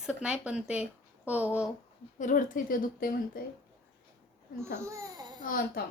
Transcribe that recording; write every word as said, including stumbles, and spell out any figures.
दिसत नाही पण ते हो हो रडतोय ते, दुखतंय म्हणतोय. थांब, हो थांब.